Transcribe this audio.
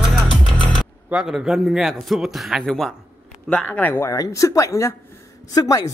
Các bác được gần nghe có super tải rồi các bạn. Đã cái này gọi đánh sức mạnh nhá. Sức mạnh.